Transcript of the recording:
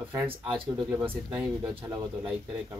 Friends, आज के video के लिए बस इतना ही। वीडियो अच्छा लगा तो लाइक करें, कमेंट।